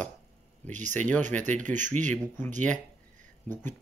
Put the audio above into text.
Mais je dis, Seigneur, je viens tel que je suis, j'ai beaucoup de liens, beaucoup de